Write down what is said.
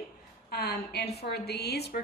And for these, we're